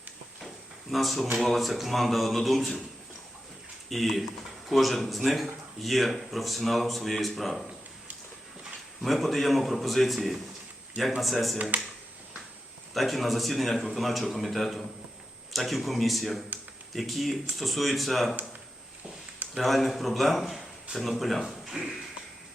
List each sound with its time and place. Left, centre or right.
0.4 s drawer open or close: centre
1.4 s speech: centre
3.8 s speech: centre
9.0 s speech: centre
11.5 s speech: right
12.9 s speech: centre
19.5 s speech: centre